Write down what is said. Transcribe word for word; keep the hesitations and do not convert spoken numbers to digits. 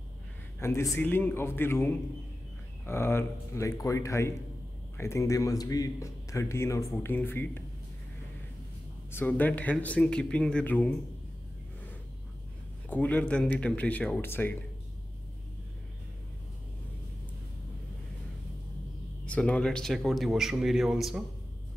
And the ceiling of the room are like quite high. I think they must be thirteen or fourteen feet. So that helps in keeping the room cooler than the temperature outside. So now let's check out the washroom area also.